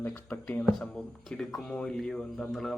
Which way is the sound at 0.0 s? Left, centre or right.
Left.